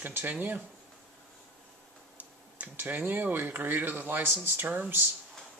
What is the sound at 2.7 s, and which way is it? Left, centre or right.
Speech, right.